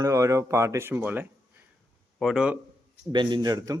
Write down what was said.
ഓരോ പാർട്ടീഷൻ പോലെ ഓരോ ബെൻഡിന്റെ അടുത്തും.